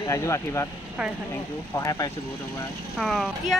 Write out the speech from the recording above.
ৰাইজৰ আশীৰ্বাদ। হয় হয়। Thank you, সহায় পাইছোঁ বহুতৰ পৰা। এতিয়া।